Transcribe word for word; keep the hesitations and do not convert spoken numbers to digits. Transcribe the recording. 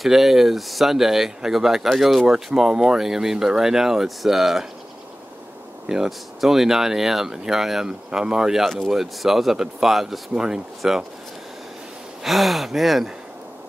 Today is Sunday. I go back, I go to work tomorrow morning. I mean, but right now it's, uh, you know, it's, it's only nine A M and here I am. I'm already out in the woods. So I was up at five this morning. So, ah, man.